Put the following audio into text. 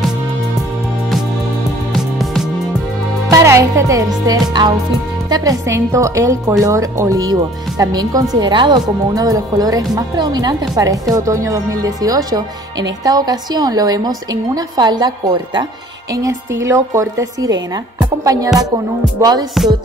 Para este tercer outfit te presento el color olivo, también considerado como uno de los colores más predominantes para este otoño 2018. En esta ocasión lo vemos en una falda corta en estilo corte sirena, acompañada con un bodysuit.